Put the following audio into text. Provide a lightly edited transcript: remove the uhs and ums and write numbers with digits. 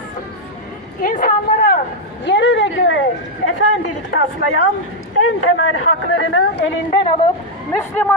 İnsanlara yere ve göğe efendilik taslayan, en temel haklarını elinden alıp Müslüman.